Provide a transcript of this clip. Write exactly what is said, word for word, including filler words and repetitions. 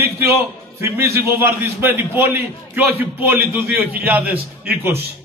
Δίκτυο θυμίζει βομβαρδισμένη πόλη και όχι πόλη του δύο χιλιάδες είκοσι.